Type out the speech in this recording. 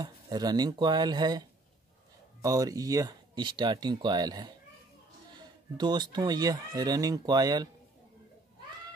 Running coil है और यह स्टार्टिंग कॉयल है। दोस्तों, यह रनिंग कॉयल।